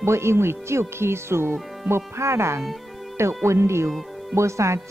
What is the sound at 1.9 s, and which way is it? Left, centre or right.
Speech, right.